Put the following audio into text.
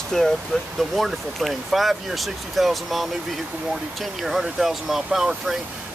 The wonderful thing, 5-year, 60,000 mile new vehicle warranty, 10-year, 100,000 mile powertrain.